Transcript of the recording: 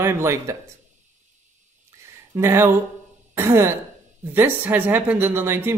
Like that. Now, this has happened in the 19